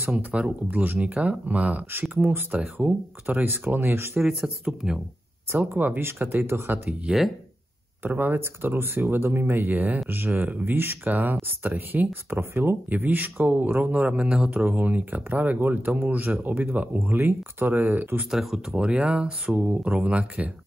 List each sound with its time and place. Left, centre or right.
0.2 s speech: right
4.2 s speech: centre
5.5 s speech: right
8.0 s speech: right
18.3 s speech: centre
18.8 s speech: centre